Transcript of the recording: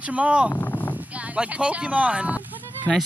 Them all. Like Pokemon. Can I